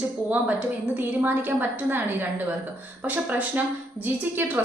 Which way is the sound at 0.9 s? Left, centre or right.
Right.